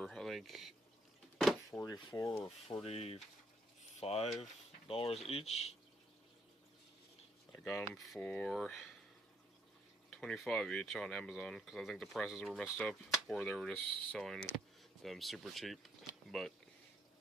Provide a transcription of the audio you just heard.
I think $44 or $45 each. I got them for 25 each on Amazon because I think the prices were messed up or they were just selling them super cheap. But